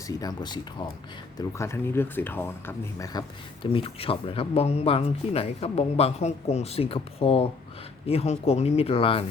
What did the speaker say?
สีดำกับสีทอง แต่ลูกค้าท่านนี้เลือกสีทองนะครับนี่เห็นไหมครับ จะมีทุกช็อปเลยครับ บองบังที่ไหนครับ บองบังฮ่องกงสิงคโปร์ นี่ฮ่องกงนี่มิลาน